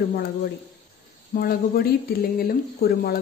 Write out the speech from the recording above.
കുരുമുളക് പൊടി. മുളക് പൊടി ഇട്ടില്ലെങ്കിലും കുരുമുളക്.